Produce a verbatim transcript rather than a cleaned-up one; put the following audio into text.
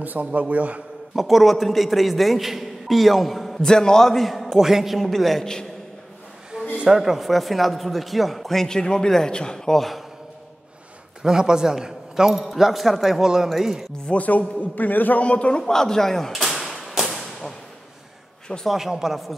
Do bagulho, ó. Uma coroa trinta e três dentes, peão dezenove, corrente de mobilete. Certo? Foi afinado tudo aqui, ó. Correntinha de mobilete, ó. Ó. Tá vendo, rapaziada? Então, já que os caras tá enrolando aí, vou ser o, o primeiro a jogar o motor no quadro já, hein, ó. Ó. Deixa eu só achar um parafuso.